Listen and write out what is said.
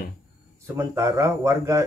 Sementara warga